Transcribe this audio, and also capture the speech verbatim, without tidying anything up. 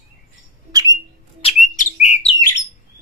(no speech)